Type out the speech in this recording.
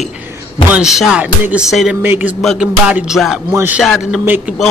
One shot, niggas say that make his fucking body drop. One shot and to make it.